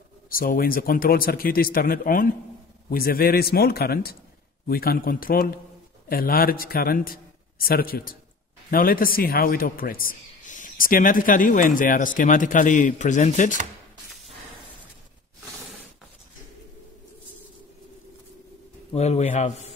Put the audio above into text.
So when the control circuit is turned on with a very small current, we can control a large current circuit. Now let us see how it operates. Schematically, when they are schematically presented, well, we have